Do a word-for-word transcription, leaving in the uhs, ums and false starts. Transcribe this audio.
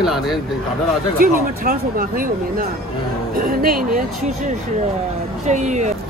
两年搞得到这个。就你们常熟嘛，很有名的。嗯。那一年去世是正月。